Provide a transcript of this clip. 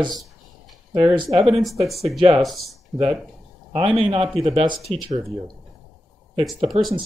There's evidence that suggests that I may not be the best teacher of you. It's the person